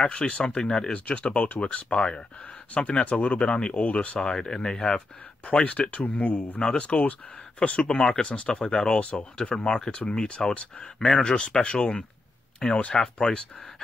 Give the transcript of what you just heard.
Actually something that is just about to expire, something that's a little bit on the older side, and they have priced it to move. Now this goes for supermarkets and stuff like that also. Different markets and meats, how it's manager special and, you know, it's half price.